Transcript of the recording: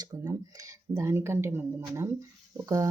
నేర్చుకుందాం. దానికంటే ముందు మనం ఒక